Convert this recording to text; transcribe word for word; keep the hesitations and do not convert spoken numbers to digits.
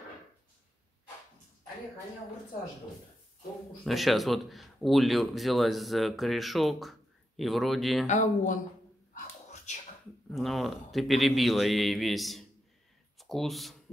Олег, они огурца ждут. Ну сейчас вот Ули взялась за корешок и вроде... А вон огурчик. Ну, ты перебила ей весь вкус.